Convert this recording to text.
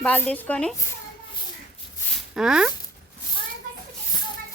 Ball తీసుకొని. ఆ?